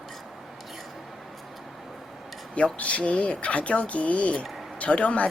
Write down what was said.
역시 가격이 저렴하다.